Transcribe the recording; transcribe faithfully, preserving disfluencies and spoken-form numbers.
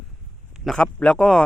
นะครับ แล้วก็